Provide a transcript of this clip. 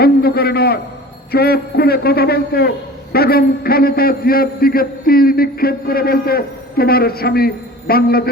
বন্ধ করে নয়, চোখ খুলে কথা বলতো, বেগম খালেদা জিয়ার দিকে তীর নিক্ষেপ করে বলতো, তোমার স্বামী বাংলাদেশ।